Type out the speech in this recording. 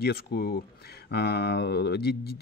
Детскую.